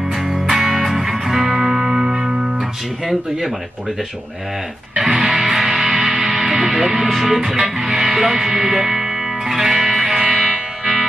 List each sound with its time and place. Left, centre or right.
0.3 s music: centre
1.4 s music: centre
4.9 s music: centre
6.5 s speech: centre
9.5 s music: centre